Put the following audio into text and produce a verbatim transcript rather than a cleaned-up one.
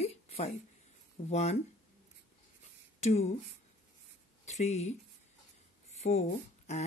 Five. One, two, three, four and.